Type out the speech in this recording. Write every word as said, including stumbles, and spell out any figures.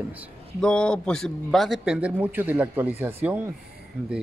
No, pues va a depender mucho de la actualización de